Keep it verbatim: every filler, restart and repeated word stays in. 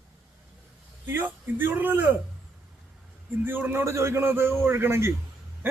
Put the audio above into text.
അയ്യോ, ഹിന്ദി കൂടണല്ലോ. ഹിന്ദി കൂടനോട് ചോദിക്കണത് ഒഴുകണമെങ്കിൽ.